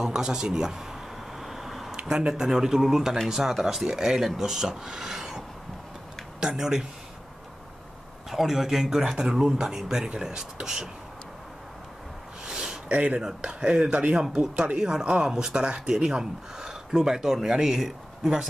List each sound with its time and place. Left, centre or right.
0.0 s speech: centre
1.4 s a sound: centre
2.0 s speech: centre
6.4 s speech: centre
8.3 s speech: centre
12.4 s a sound: centre
12.8 s speech: right
13.2 s speech: centre